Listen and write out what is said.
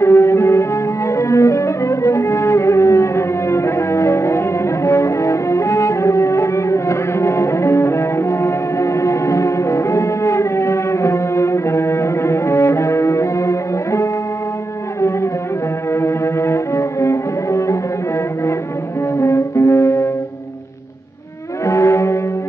(no speech)